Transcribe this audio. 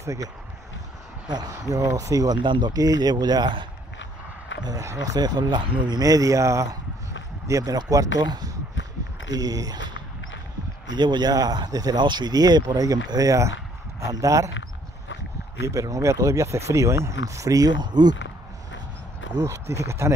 Así que, bueno, yo sigo andando aquí, llevo ya, no sé, son las 9:30, 10 menos cuarto, y llevo ya desde las 8:10 por ahí que empecé a andar, pero no vea, todavía hace frío, ¿eh? Un frío, dice que está.